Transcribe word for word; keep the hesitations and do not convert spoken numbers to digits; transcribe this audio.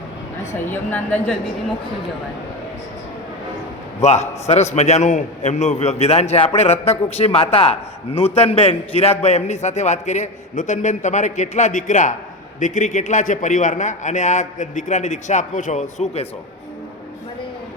અને સંયમના અંદર જલ્દીથી મોક્ષે જવાય. વાહ, સરસ મજાનું એમનું વિધાન છે. આપણે રત્નકુક્ષી માતા નૂતનબેન ચિરાગભાઈ એમની સાથે વાત કરીએ. નૂતનબેન, તમારે કેટલા દીકરા દીકરી કેટલા છે પરિવારના અને આ દીકરાની દીક્ષા આપો છો, શું કહેશો? મારે.